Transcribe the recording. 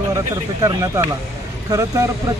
परिवारातर्फे करण्यात आला. खरं तर.